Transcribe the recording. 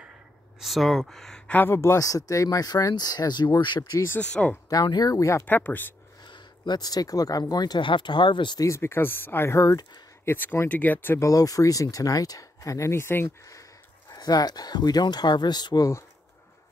So have a blessed day, my friends, as you worship Jesus. Oh, down here we have peppers. Let's take a look. I'm going to have to harvest these because I heard it's going to get to below freezing tonight, and anything that we don't harvest will